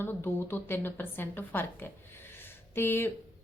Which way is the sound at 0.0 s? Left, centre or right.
Left.